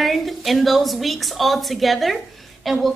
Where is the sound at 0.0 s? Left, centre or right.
Centre.